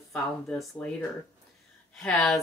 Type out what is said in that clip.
Found this later. Has